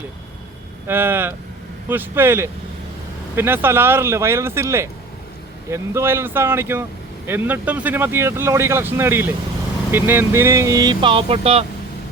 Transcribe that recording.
പുഷ്പയില്, പിന്നെ സലാറില് വയലൻസ് ഇല്ലേ? എന്ത് വയലൻസാണ് കാണിക്കുന്നത്? എന്നിട്ടും സിനിമ തിയേറ്ററിൽ ഓടി കളക്ഷൻ നേടിയില്ലേ? പിന്നെ എന്തിന് ഈ പാവപ്പെട്ട